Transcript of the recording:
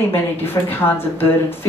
Many different kinds of bird and fish.